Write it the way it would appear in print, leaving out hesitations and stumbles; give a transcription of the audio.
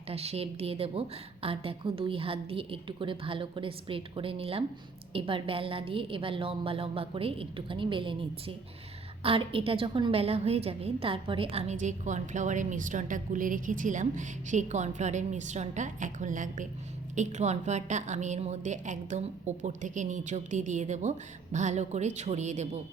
একটা শেপ দিয়ে দেবো। আর দেখো দুই হাত দিয়ে একটু করে ভালো করে স্প্রেড করে নিলাম। এবার বেলনা দিয়ে এবার লম্বা লম্বা করে একটুখানি বেলে নিচ্ছি। আর এটা যখন বেলা হয়ে যাবে তারপরে আমি যে কর্নফ্লাওয়ারের মিশ্রণটা গুলে রেখেছিলাম সেই কর্নফ্লাওয়ারের মিশ্রণটা এখন লাগবে। এই কর্নফ্লাওয়ারটা আমি এর মধ্যে একদম ওপর থেকে নিচ অবধি দিয়ে দেবো, ভালো করে ছড়িয়ে দেবো।